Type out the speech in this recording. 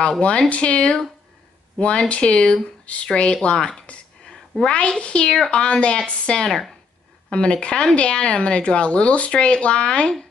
1, 2, 1, 2, straight lines. Right here on that center, I'm going to come down and I'm going to draw a little straight line.